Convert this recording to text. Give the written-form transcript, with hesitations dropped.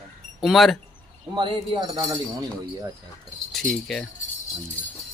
उम्र? उम्र ये भी 8 दांत वाली होनी हुई है। अच्छा। ठीक है। हाँ जी।